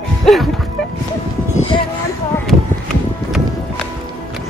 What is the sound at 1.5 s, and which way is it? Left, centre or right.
Music, left.